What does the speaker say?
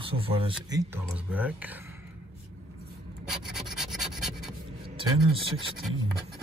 So far, that's $8 back. 10 and 16.